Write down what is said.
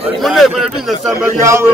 Munaife tuyinza samba byawe.